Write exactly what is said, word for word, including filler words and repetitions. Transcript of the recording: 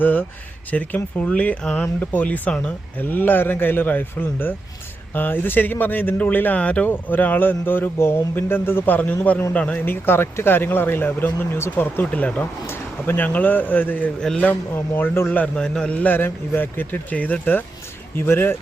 ഇത് ശരിക്കും fully armed പോലീസാണ്. എല്ലാവരുടെയും കയ്യിൽ റൈഫിളുണ്ട്. ആ, ഇത് ശരിക്കും പറഞ്ഞാൽ ഇതിന്റെ ഉള്ളിൽ ആരോ ഒരാൾ എന്തോ ഒരു ബോംബിന്റെ എന്തോ ഇത് പറഞ്ഞു എന്ന് പറഞ്ഞുകൊണ്ടാണ്. എനിക്ക് കറക്റ്റ് കാര്യങ്ങൾ അറിയില്ല, ഇവരൊന്നും ന്യൂസ് പുറത്തു വിട്ടില്ല കേട്ടോ. അപ്പം ഞങ്ങൾ എല്ലാം മോളിന്റെ ഉള്ളിലായിരുന്നു. അതിനെ എല്ലാവരെയും ഇവാക്യുവേറ്റഡ് ചെയ്തിട്ട് ഇവർ.